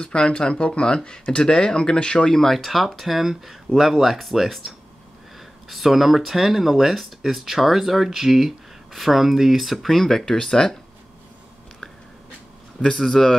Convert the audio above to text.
Is Primetime Pokemon, and today I'm going to show you my top 10 Level X list. So number 10 in the list is Charizard G from the Supreme Victor set. This is a